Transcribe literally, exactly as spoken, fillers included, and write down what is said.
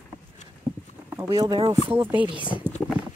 A wheelbarrow full of babies.